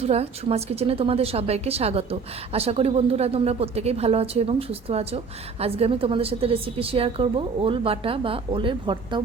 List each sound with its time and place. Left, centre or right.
0.0 s a woman's voice: right